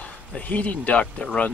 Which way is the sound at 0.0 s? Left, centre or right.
Left.